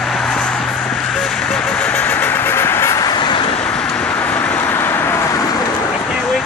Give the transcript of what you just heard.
I can't wait.